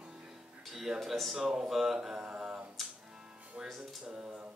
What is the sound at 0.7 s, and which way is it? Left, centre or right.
Speech, centre.